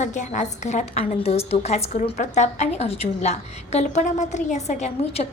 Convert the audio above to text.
सगळ्यांनाच घरात आनंद असतो, खास करून प्रताप आणि अर्जुनला. कल्पना मात्र या सगळ्यामुळे.